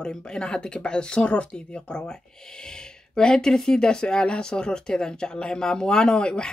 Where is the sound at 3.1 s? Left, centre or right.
Centre.